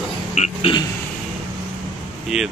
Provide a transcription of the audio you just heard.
ये।